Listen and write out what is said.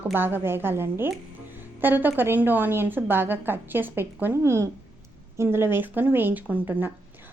బాగా వేగాలండి. తర్వాత ఒక 2 ఆనియన్స్ బాగా కట్ చేసి పెట్టుకొని ఇందులో వేసుకొని వేయించుకుంటున్నా.